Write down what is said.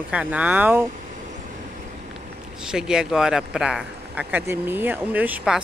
Canal. Cheguei agora pra academia. O meu espaço.